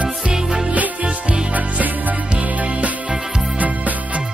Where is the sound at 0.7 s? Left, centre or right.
Right.